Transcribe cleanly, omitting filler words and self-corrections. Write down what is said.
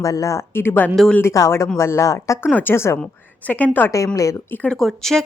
వల్ల, ఇది బంధువులది కావడం వల్ల టక్కున వచ్చేసాము. సెకండ్ థాట్ ఏం లేదు. ఇక్కడికి వచ్చే.